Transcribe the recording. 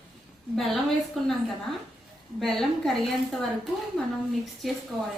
బెల్లం వేసుకున్నాం కదా, బెల్లం కరిగేంత వరకు మనం మిక్స్ చేసుకోవాలి.